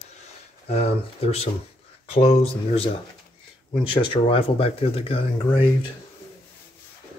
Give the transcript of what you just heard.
There's some clothes, and there's a Winchester rifle back there that got engraved.